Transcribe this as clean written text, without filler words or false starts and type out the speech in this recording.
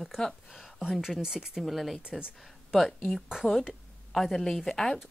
A cup, 160 millilitres. But you could either leave it out.